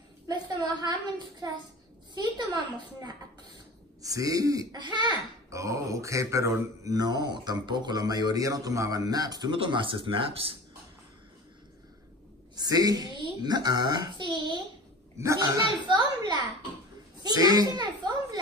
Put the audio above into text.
Mr. Mohammed's class sí tomamos naps. Sí. Ajá. Oh, ok, pero no, tampoco. La mayoría no tomaban naps. ¿Tú no tomaste naps? Sí. Sí. Nah. Sí. Nah. Sí, en la alfombra. Sí, en la alfombra.